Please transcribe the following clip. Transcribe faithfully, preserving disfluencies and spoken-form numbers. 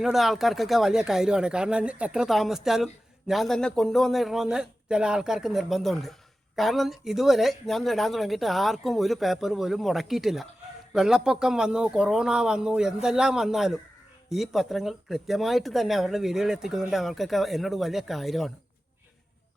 എന്നോട് ആൾക്കാർക്കൊക്കെ വലിയ കാര്യമാണ്. കാരണം എത്ര താമസിച്ചാലും ഞാൻ തന്നെ കൊണ്ടുവന്നിടണമെന്ന് ചില ആൾക്കാർക്ക് നിർബന്ധമുണ്ട്. കാരണം ഇതുവരെ ഞാൻ ഇടാൻ തുടങ്ങിയിട്ട് ആർക്കും ഒരു പേപ്പർ പോലും മുടക്കിയിട്ടില്ല. വെള്ളപ്പൊക്കം വന്നു, കൊറോണ വന്നു, എന്തെല്ലാം വന്നാലും ഈ പത്രങ്ങൾ കൃത്യമായിട്ട് തന്നെ അവരുടെ വീടുകളിൽ എത്തിക്കുന്നുണ്ട്. അവർക്കൊക്കെ എന്നോട് വലിയ കാര്യമാണ്.